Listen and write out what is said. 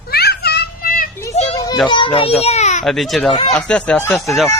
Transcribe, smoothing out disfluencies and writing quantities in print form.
যাও যাও যাও, আর দিচ্ছে, যাও, আস্তে আস্তে আস্তে আস্তে যাও।